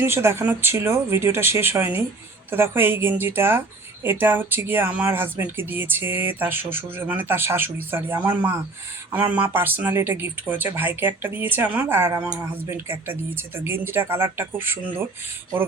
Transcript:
জিনিসও দেখানোর ছিল, ভিডিওটা শেষ হয়নি। তো দেখো এই গেঞ্জিটা, এটা হচ্ছে গিয়ে আমার হাজব্যান্ডকে দিয়েছে তার শ্বশুর, মানে তার শাশুড়ি, সরি আমার মা পার্সোনালি এটা গিফট করেছে। ভাইকে একটা দিয়েছে আমার, আর আমার হাজব্যান্ডকে একটা দিয়েছে। তো গেঞ্জিটা কালারটা খুব সুন্দর, ওর।